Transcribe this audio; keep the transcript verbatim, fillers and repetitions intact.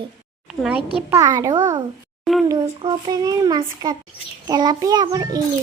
তোমরা কি পারো? কোপেনের মাছ কাট, তেলাপিয়া আবার ইলিশ।